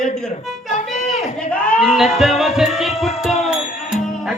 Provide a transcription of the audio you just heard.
ஏத்துக்கிறேன். என்னத்தவ செஞ்சு புட்டோம்.